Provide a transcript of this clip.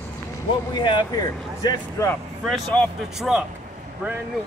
What we have here, just dropped, fresh off the truck, brand new.